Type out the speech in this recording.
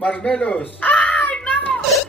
Marshmallows. ¡Ay, no!